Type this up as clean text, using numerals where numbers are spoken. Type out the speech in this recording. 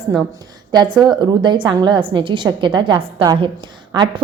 असणं त्याचं हृदय चांगलं असण्याची शक्यता जास्त आहे. आठवं.